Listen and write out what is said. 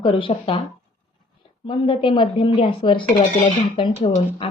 करू शकता. मंद ते मध्यम गॅसवर सुरुवातीला झाकण ठेवून.